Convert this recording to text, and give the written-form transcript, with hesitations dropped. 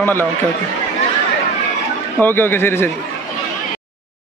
ആണല്ലോ. Okay okay okay okay, ശരി ശരി.